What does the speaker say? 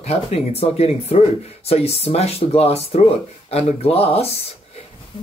Happening, it's not getting through. So you smash the glass through it, and the glass